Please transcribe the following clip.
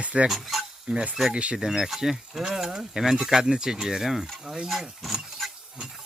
Meslek işi demek ki. He. Hemen dikkatini çekiyor, değil mi? Aynen.